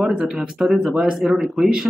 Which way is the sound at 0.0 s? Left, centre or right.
Centre.